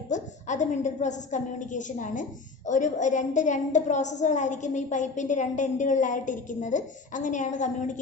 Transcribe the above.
അതും Inter process communication ആണ്. ഒരു രണ്ട് രണ്ട് പ്രോസസ്സുകളായിരിക്കും ഈ പൈപ്പിന്റെ രണ്ട് എൻഡുകളിലായിട്ടിരിക്കുന്നത്. അങ്ങനെയാണ് കമ്മ്യൂണിക്കേഷൻ.